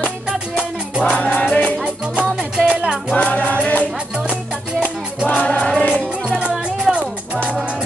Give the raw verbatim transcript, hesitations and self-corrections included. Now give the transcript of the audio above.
Tiene. Ay, cómo me tela. Pastorita tiene. Díselo, Danilo.